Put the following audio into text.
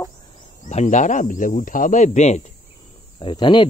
भंडारा उठावे बेंत। इतने।